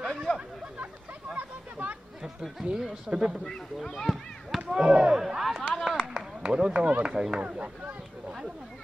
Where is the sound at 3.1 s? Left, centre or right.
Centre.